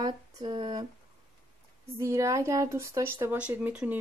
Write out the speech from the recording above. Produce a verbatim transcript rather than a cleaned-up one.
بعد زیره اگر دوست داشته باشید می‌تونید.